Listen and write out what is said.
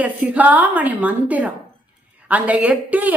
சிகாமணி மந்திரம். அந்த 8